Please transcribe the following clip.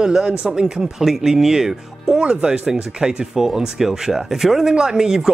To learn something completely new. All of those things are catered for on Skillshare. If you're anything like me, you've got